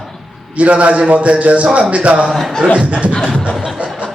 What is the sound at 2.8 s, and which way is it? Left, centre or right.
Speech, right.